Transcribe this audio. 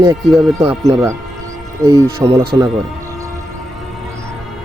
কীভাবে তো আপনারা এই সমালোচনা করে।